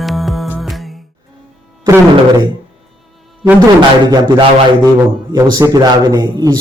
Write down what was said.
പ്രിയമുള്ളവരെ, എന്തുകൊണ്ടായിരിക്കാം പിതാവായ ദൈവം യൗസേപ്പിതാവിനെ ഈ